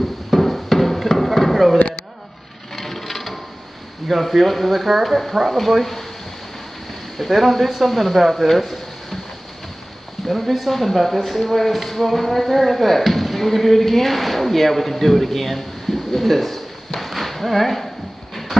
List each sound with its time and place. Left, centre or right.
0.3 s music: centre
2.7 s wood: centre
4.1 s speech: centre
7.2 s speech: centre
8.5 s a sound: centre
10.7 s speech: centre